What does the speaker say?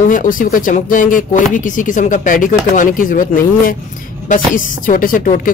हैं उसी वक्त चमक जाएंगे। कोई भी किसी किस्म का पेडिक्योर करवाने की ज़रूरत नहीं है, बस इस छोटे से टोटके।